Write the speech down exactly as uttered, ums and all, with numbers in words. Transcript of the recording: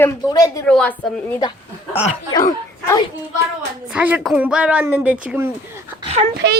지금 노래 들어왔습니다. 사실 공부하러 왔는데. 사실 공부하러 왔는데 지금 한 페이지.